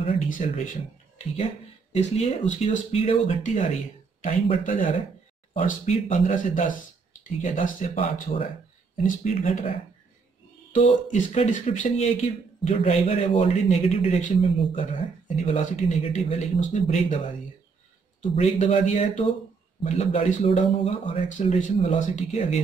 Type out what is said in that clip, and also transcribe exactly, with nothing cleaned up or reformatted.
रहा है डिसेलरेशन, ठीक है, इसलिए उसकी जो स्पीड है वो घटती जा रही है, टाइम बढ़ता जा रहा है और स्पीड पंद्रह से दस, ठीक है, दस से पाँच हो रहा है, यानी स्पीड घट रहा है। तो इसका डिस्क्रिप्शन ये है कि जो ड्राइवर है वो already negative direction में मूव कर रहा है, यानी वेलोसिटी नेगेटिव है, लेकिन उसने ब्रेक दबा दिया है। तो ब्रेक दबा दिया है तो मतलब गाड़ी स्लो डाउन होगा और एक्सेलरेशन वेलोसिटी के अगेंस्ट।